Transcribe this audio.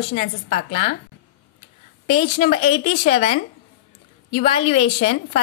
Question answers பார்க்கலாம். Page number 87, evaluation.